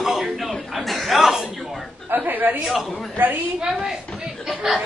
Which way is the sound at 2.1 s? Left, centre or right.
Right.